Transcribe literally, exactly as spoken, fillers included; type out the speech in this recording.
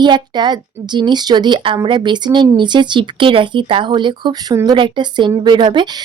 এই একটা জিনিস যদি আমরা বেসিনের নিচে চিপকে রাখি, তাহলে খুব সুন্দর একটা সেন্ট বের হবে।